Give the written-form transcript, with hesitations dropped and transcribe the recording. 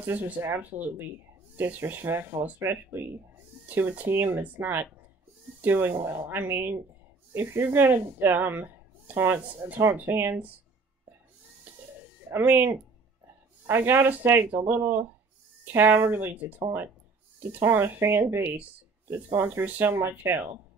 This was absolutely disrespectful, especially to a team that's not doing well. I mean, if you're gonna taunt fans, I mean, I gotta say it's a little cowardly to taunt a fan base that's gone through so much hell.